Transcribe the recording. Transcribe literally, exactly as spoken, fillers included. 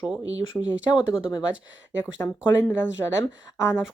I już mi się nie chciało tego domywać jakoś tam kolejny raz żelem, a na przykład